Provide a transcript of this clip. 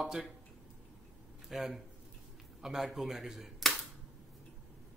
Optic and a Magpul magazine.